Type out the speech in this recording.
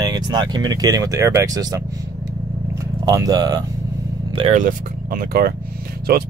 It's not communicating with the airbag system on the airlift on the car. So it's